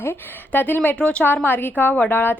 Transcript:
आहे. त्यातील मेट्रो 4 मार्गिका वडाळा.